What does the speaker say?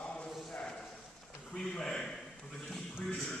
The Queequeg, for the key creature.